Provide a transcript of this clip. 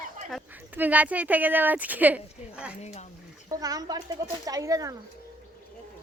তুমি গাছেই থেকে যাও আজকে। আম পাড়তে কত চাহিদা জানো।